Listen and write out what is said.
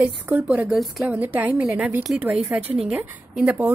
School போகிற கேர்ள்ஸ்க்குலாம் வந்து time இல்லைன்னா வீக்லி ட்வைஸ் ஆச்சும் நீங்கள் இந்த பவுடர்.